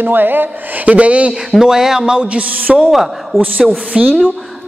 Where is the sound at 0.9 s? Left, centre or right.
Right.